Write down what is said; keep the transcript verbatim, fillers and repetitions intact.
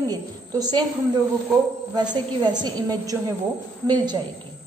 तो सेम हम लोगों को वैसे की वैसी इमेज जो है वो मिल जाएगी।